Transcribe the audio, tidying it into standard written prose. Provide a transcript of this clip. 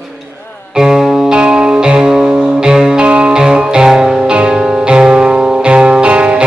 (no speech)